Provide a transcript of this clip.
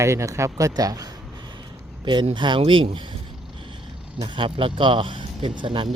นะครับก็จะ เป็นทางวิ่ง นะครับ แล้วก็เป็นสนาม